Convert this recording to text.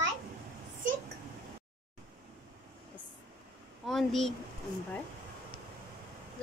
Sick. On the number.